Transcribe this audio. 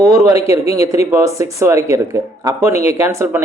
4 வரைக்கும் இருக்குது, இங்கே 3 பவர் 6 வரைக்கும் இருக்குது. அப்போ நீங்கள் கேன்சல் பண்ண.